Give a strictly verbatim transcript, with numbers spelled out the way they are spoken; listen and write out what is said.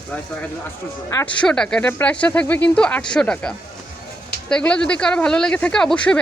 আটশো টাকা। এটা প্রাইসটা থাকবে কিন্তু আটশো টাকা। তো এগুলো যদি কারো ভালো লেগে থাকে অবশ্যই।